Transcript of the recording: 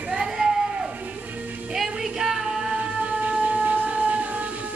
Ready? Here we go!